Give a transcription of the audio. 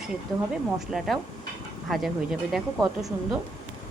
সেদ্ধ হবে, মশলাটাও ভাজা হয়ে যাবে। দেখো কত সুন্দর।